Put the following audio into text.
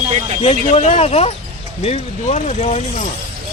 तेच बोल का मी दुवा ना देवानी मामा.